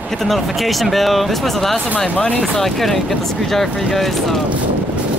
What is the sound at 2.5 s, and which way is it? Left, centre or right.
Speech, centre.